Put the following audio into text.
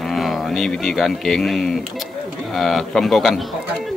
นี่วิธีการแกง ส้มเข้ากัน